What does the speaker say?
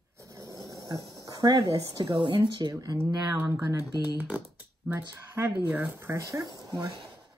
A crevice to go into, and now I'm gonna be much heavier pressure, more.